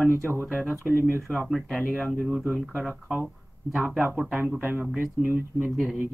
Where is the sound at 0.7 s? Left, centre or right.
Right.